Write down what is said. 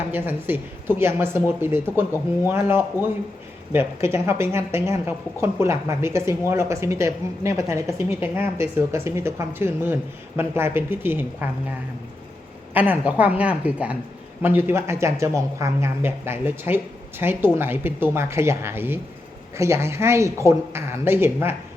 จั่งซั้นจั่งซี้ ทุกอย่างมันสมูทไปเลย ทุกคนก็หัวเราะ โอ้ย แบบคือจั่งเฮาไปงานแต่งงานกับคนผู้รักมักดี ก็สิหัวเราะ ก็สิมีแต่แนวไปทางไหน ก็สิมีแต่งามแต่สวย ก็สิมีแต่ความชื่นมื่น มันกลายเป็นพิธีแห่งความงาม อันนั้นก็ความงามคือกัน มันอยู่ที่ว่าอาจารย์จะมองความงามแบบใด แล้วใช้ตัวไหนเป็นตัวมาขยาย ขยายให้คนอ่านได้เห็นว่า